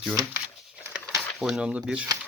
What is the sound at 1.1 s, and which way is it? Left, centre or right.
Speech, centre.